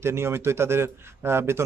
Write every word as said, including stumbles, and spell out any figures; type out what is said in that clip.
নিয়মিতই তাদের বেতন।